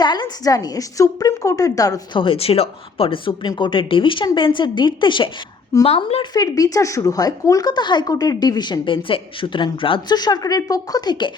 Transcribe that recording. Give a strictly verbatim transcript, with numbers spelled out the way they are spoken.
Challenge জানিয়ে supreme কোর্টের দ্বারস্থ হয়েছিল। পরে সুপ্রিম কোর্টের ডিভিশন বেঞ্চের নির্দেশে মামলার ফের বিচার শুরু হয় কলকাতা হাইকোর্টের ডিভিশন বেঞ্চে। সুতরাং রাজ্য সরকারের পক্ষ থেকে।